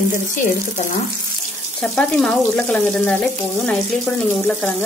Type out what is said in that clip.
வெந்துருச்சு, எடுத்துக்கலாம். சப்பாத்தி மாவு உருளைக்கிழங்கு இருந்தாலே போதும். நைட்லேயே கூட நீங்கள் உருளைக்கிழங்கு.